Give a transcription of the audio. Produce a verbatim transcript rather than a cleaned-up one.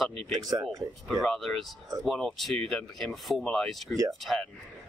Suddenly being formed, but Exactly, yeah. rather as one or two then became a formalised group Yeah. of ten.